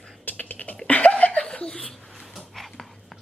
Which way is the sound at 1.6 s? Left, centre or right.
Left.